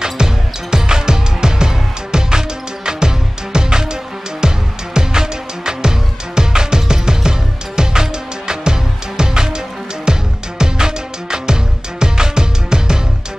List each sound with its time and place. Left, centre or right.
0.0 s music: right